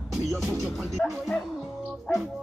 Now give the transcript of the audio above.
Me a fuck you on the.